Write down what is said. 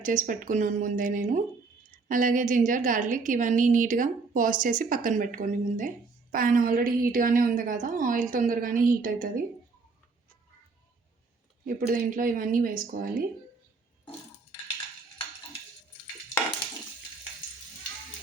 చేసి పెట్టుకున్నాను ముందే నేను. అలాగే జింజర్, గార్లిక్ ఇవన్నీ నీట్గా వాష్ చేసి పక్కన పెట్టుకోండి ముందే. ప్యాన్ ఆల్రెడీ హీట్గానే ఉంది కదా, ఆయిల్ తొందరగానే హీట్ అవుతుంది. ఇప్పుడు దీంట్లో ఇవన్నీ వేసుకోవాలి.